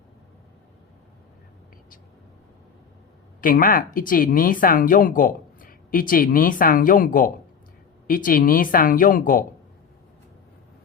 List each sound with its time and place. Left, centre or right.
3.4 s speech: left